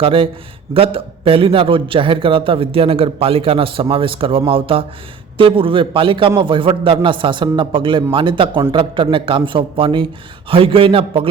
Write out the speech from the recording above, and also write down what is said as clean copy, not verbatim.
કરે ગત પહેલીના રોજ જાહેર કરાતા વિદ્યાનગર પાલિકાના સમાવેશ કરવામાં આવતા તે પૂર્વે પાલિકામાં વહીવટદારના શાસનના પગલે માનીતા કોન્ટ્રાક્ટરને કામ સોંપવાની હૈગઈના પગલે.